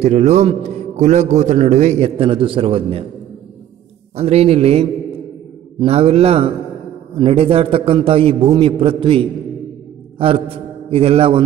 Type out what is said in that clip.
ತಿರಲು ಕುಲಗೋತ್ರ ನಡುವೆ ಎತ್ತನದು ಸರ್ವಜ್ಞ. ಅಂದರೆ ಏನಿಲ್ಲಿ, ನಾವೆಲ್ಲ ನಡೆದಾಡ್ತಕ್ಕಂಥ ಈ ಭೂಮಿ, ಪೃಥ್ವಿ, ಅರ್ತ್, ಇದೆಲ್ಲ.